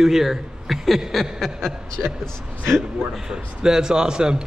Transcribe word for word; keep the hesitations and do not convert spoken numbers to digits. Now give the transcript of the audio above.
Here. Jess. Just had to warn them first. That's awesome.